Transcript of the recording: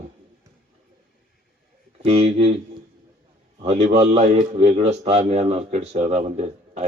की व्हॉलीबॉलला एक वेगळं स्थान या नरखेड शहरामध्ये आहे.